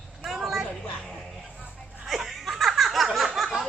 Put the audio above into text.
โยนมาเลย ดีกว่า